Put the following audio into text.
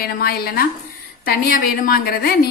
வேணுமா இல்லைன்னா தனியாக வேணுமாங்கிறத.